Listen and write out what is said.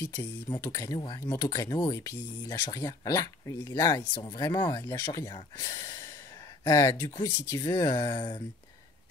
Ils montent au créneau, hein. Ils montent au créneau et puis ils lâchent rien. Là, ils sont vraiment, ils lâchent rien. Du coup, si tu veux,